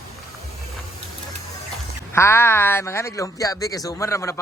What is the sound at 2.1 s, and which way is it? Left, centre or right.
Speech, centre.